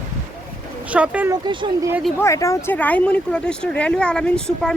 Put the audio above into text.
শপের লোকেশন দিয়ে দিব। এটা হচ্ছে Rahimoni cloth store, railway Alamin super.